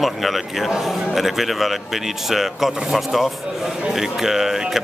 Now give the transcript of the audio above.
Elke keer. En ik weet het wel, ik ben iets korter van stof. Ik heb